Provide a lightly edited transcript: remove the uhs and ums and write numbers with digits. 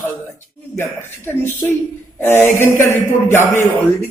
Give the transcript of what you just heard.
ভালো লাগছে ব্যাপার, সেটা নিশ্চয়ই এখানকার রিপোর্ট যাবে অলরেডি।